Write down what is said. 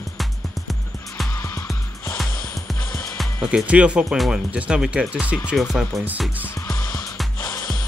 Okay, 304.1. Just now we characteristic 305.6.